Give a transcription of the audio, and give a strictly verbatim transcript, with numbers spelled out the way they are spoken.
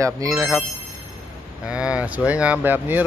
แบบนี้นะครับ อ่าสวยงามแบบนี้